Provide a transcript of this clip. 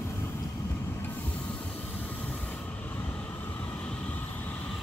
(no speech)